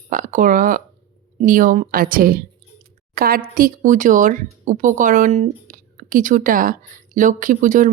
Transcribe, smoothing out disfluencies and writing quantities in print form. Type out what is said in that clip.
বা কোনো নিয়ম আছে। কার্তিক পুজোর উপকরণ কিছুটা লক্ষ্মী পুজোর।